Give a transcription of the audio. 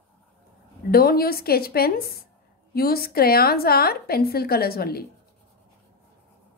Don't use sketch pens, use crayons or pencil colors only.